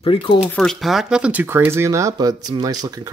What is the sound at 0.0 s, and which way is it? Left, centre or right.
Speech, left.